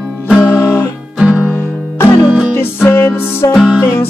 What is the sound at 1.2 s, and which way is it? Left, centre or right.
Music, centre.